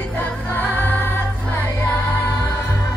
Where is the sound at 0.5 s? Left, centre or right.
Left.